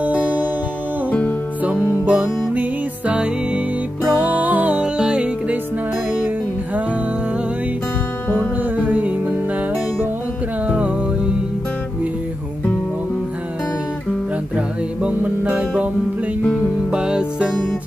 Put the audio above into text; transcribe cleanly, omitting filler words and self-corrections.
សំបននិស័យប្រឡ័យក្តីស្នេហ៍យើងហើយអូនអើយមិនណាយបក្រោយវាហងអងហើយរានត្រៃបងមិនណាយបំភ្លេចបើសិន។